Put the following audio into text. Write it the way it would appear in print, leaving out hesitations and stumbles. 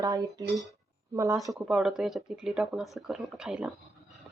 इडली मला असं खूप आवडतं, याच्यात इडली टाकून असं करून खायला.